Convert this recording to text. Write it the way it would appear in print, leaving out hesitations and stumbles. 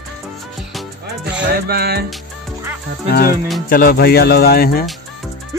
Bye bye. हाँ, चलो भैया लोग आए हैं।